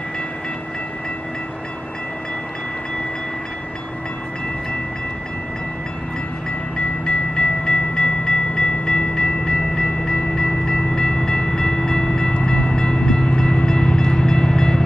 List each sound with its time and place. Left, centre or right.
7.1 s train: left